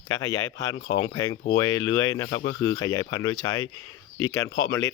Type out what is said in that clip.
การขยายพันธุ์ของแพงพวยเลื้อยนะครับ ก็คือขยายพันธุ์โดยใช้วิธีการเพาะเมล็ด